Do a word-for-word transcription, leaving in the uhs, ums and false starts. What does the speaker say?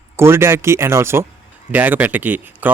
కోడి డ్యాగ్కి and also డ్యాగ పెట్టకి.